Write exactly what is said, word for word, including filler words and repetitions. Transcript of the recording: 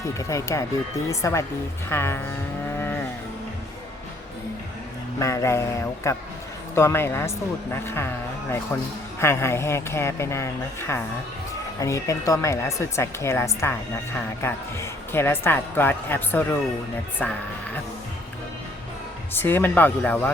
ผีกระเทยแก่บิวตี้สวัสดีค่ะ มาแล้วกับตัวใหม่ล่าสุดนะคะ หลายคนห่างหาย hair care ไปนานนะคะ อันนี้เป็นตัวใหม่ล่าสุดจาก Kérastase นะคะ กับ Kérastase Gloss Absolu นะจ๊ะ ชื่อมันบอกอยู่แล้วว่า